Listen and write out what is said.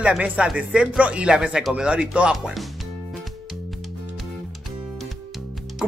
La mesa de centro y la mesa de comedor y todo a juego.